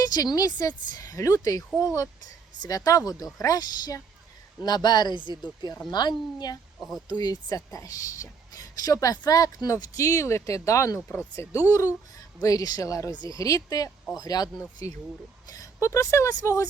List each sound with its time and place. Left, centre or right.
0.0 s a woman's voice: left
2.6 s a woman's voice: left
6.7 s speech: centre
7.1 s a woman's voice: left
13.1 s speech: right
13.4 s a woman's voice: left
14.8 s a woman's voice: left